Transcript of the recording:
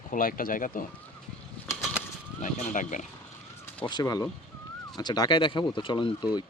খোলা একটা জায়গা তো, না এখানে ডাকবে না, করছে ভালো। আচ্ছা ঢাকায় দেখাবো তো, চলেন তো।